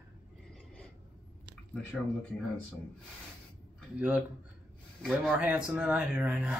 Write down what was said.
Make sure I'm looking handsome. You look way more handsome than I do right now.